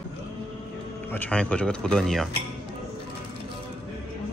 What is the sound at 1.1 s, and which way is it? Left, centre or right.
Speech, centre.